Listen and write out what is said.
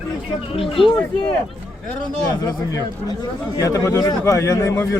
Я зрозумів. Я тебе дуже кохаю, я неймовірно.